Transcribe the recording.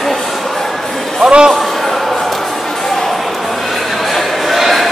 바로.